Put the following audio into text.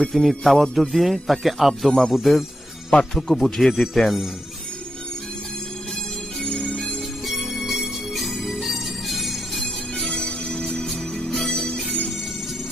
তিনি তাওয়াজ্জু দিয়ে তাকে আব্দ মাবুদের পার্থক্য বুঝিয়ে দিতেন।